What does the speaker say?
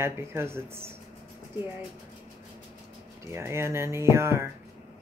Because it's D-I. Dinner.